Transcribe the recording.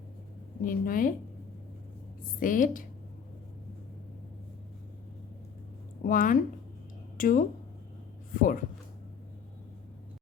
নির্ণয়ে set 1 2 4।